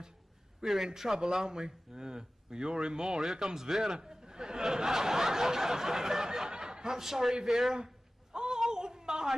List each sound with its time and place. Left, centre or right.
0.6 s a man's voice: centre
7.7 s a sound: centre
8.5 s wail: centre